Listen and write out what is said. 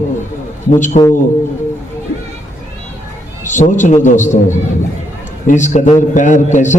मुझको सोच लो दोस्तों, इस कदर प्यार कैसे।